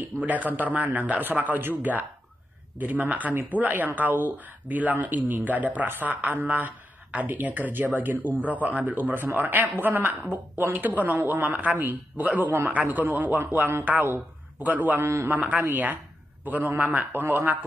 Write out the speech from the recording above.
Dari kantor mana? Nggak harus sama kau juga. Jadi mama kami pula yang kau bilang ini nggak ada perasaan lah. Adiknya kerja bagian umroh kok ngambil umroh sama orang. Bukan mama, uang itu bukan uang mama kami. Bukan uang mama kami, bukan uang kau. Bukan uang mama kami ya. Bukan uang mama, uang aku.